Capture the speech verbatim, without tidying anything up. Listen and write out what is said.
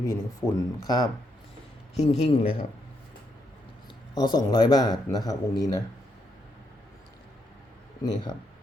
พี่นี่ฝุ่นคราบ หิ่งหิ่งเลยครับ เอาสองร้อยบาทนะครับองค์นี้นะ นี่ครับ